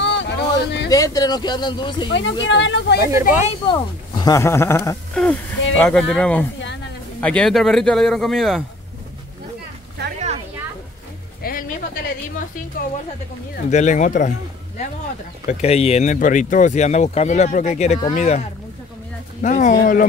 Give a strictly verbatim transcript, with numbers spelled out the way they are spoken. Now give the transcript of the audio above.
No, de entre los que andan dulces. Hoy no quiero ver los folletos de Avon. Ah, continuemos. Aquí hay otro perrito, ¿le dieron comida? Es el mismo que le dimos cinco bolsas de comida. Denle en otra. Le damos otra. Pues que llene el perrito, si anda buscándole es porque quiere comida. Mucha comida aquí. No, lo